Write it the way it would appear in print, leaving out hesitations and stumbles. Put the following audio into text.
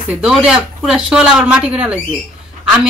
দৌড়ে পুরা শোল আবার মাটি করে লাইছে। আমি।